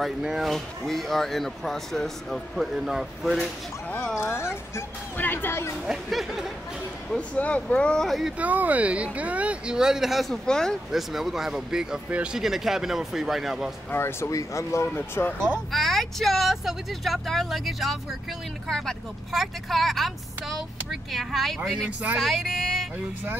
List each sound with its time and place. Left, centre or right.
0.2 s speech: centre
4.2 s speech: left
5.9 s speech: centre
7.2 s speech: centre
8.4 s speech: centre
10.9 s speech: centre
13.8 s speech: left
15.0 s speech: left
15.7 s speech: centre